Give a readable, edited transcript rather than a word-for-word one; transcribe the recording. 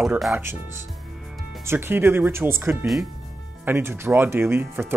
Outer actions. So your key daily rituals could be, I need to draw daily for